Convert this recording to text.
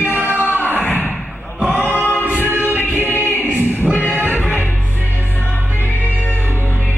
Born to be kings, we're the princes of the universe.